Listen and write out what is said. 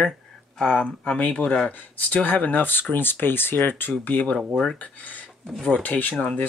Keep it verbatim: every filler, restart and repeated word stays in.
Um, I'm able to still have enough screen space here to be able to work rotation on this.